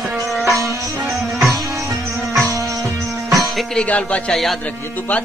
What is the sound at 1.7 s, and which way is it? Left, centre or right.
Music, right.